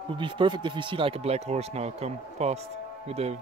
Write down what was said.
Would be perfect if we see like a black horse now come past with a